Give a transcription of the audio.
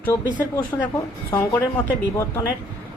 24-এর প্রশ্ন দেখো, শঙ্করের মতে বিবর্তনের